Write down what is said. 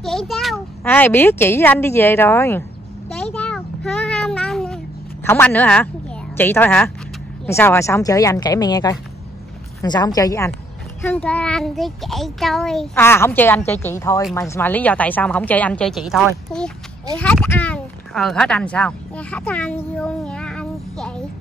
Chị đâu? Ai biết, chị với anh đi về rồi. Chị đâu? Không, không anh. Không anh nữa hả? Dạ. Chị thôi hả? Dạ. Sao rồi, sao không chơi với anh, kể mày nghe coi. Sao không chơi với anh? Không chơi anh thì chị thôi. À, không chơi anh chơi chị thôi. Mà lý do tại sao mà không chơi anh chơi chị thôi? Thì hết anh. Ờ, hết anh sao? Thì hết anh vô nhà anh chị.